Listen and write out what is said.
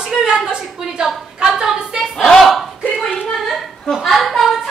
식을 위한 것일 뿐이죠. 감정 없는 섹스. 아! 그리고 인간은 아름다운.